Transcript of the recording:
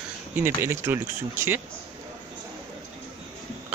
Yine bir Electrolux'un ki.